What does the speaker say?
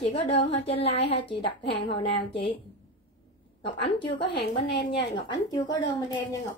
Chị có đơn thôi trên live ha, chị đặt hàng hồi nào chị? Ngọc Ánh chưa có hàng bên em nha, Ngọc Ánh chưa có đơn bên em nha Ngọc.